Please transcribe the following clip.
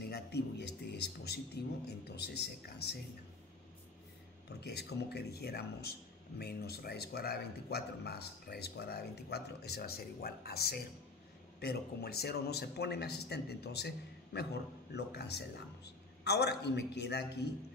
Negativo y este es positivo, entonces se cancela. Porque es como que dijéramos menos raíz cuadrada de 24 más raíz cuadrada de 24, ese va a ser igual a 0. Pero como el 0 no se pone, mi asistente, entonces mejor lo cancelamos. Ahora, y me queda aquí.